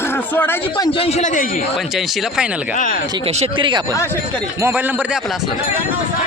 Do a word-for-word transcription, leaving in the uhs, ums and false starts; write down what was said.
सोडायची पंच्याऐंशी ला द्यायची. पंच्याऐंशीला फायनल का? ठीक आहे. शेतकरी का आपण? हा, शेतकरी. मोबाईल नंबर द्या आपला असला तर.